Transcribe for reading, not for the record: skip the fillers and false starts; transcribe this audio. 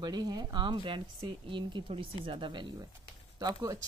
बड़े हैं, आम ब्रांड से इनकी थोड़ी सी ज़्यादा वैल्यू है, तो आपको अच्छी।